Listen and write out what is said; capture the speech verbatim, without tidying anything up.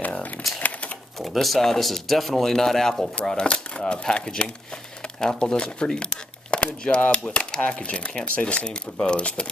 And pull this out. This is definitely not Apple product uh, packaging. Apple does a pretty good job with packaging. Can't say the same for Bose, but